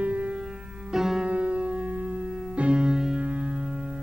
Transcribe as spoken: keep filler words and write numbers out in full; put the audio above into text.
(no speech)